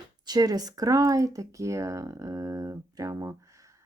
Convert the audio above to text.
Через край, таке прямо.